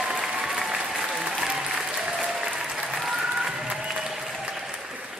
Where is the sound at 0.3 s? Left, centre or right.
Centre.